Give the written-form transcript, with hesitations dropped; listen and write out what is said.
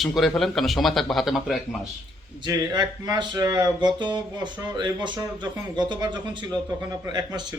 করে ফেলেন, কারণ সময় থাকবে হাতে মাত্র এক মাস। যে এক মাস, গত বছর, এই বছর যখন, গতবার যখন ছিল তখন আপনার এক মাস ছিল।